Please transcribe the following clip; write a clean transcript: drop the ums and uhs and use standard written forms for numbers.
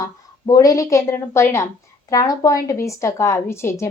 બોડેલી કેન્દ્રનું પરિણામ 93.20% આવ્યું છે.